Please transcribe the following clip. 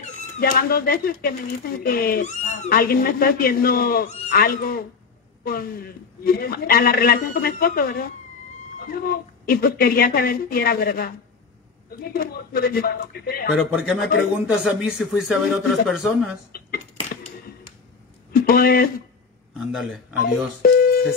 Ya van dos veces que me dicen que alguien me está haciendo algo a la relación con mi esposo, ¿verdad? Y pues quería saber si era verdad. Pero ¿por qué me preguntas a mí si fuiste a ver otras personas? Pues... Ándale, adiós.